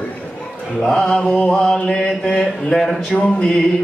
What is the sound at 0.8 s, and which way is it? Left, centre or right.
Speech, centre.